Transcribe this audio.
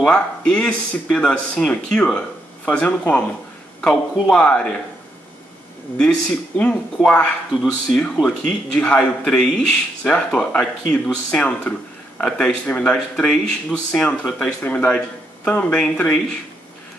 Esse pedacinho aqui, ó, fazendo como? Calculo a área desse 1/4 do círculo aqui, de raio 3, certo? Aqui do centro até a extremidade 3, do centro até a extremidade também 3.